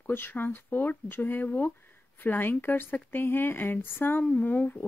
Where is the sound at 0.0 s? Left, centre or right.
Left.